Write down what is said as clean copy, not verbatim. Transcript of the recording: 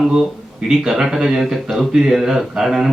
ಇಡೀ ಕರ್ನಾಟಕ ಜನತೆ ತಲುಪ್ತಿದೆ ಅಂದರೆ ಅದಕ್ಕೆ ಕಾರಣನೇ.